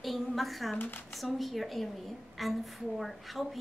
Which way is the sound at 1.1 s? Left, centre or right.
Centre.